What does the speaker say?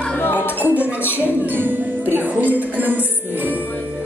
Откуда ночами приходят к нам сны?